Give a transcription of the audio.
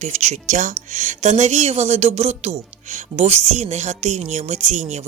Співчуття та навіювали доброту, бо всі негативні емоційні